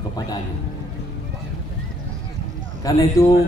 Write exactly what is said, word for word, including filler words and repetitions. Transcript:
Kepadanya. Karena itu.